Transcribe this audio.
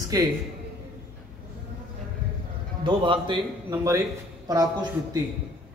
इसके दो भाग थे। नंबर 1 पराकोश भित्ति।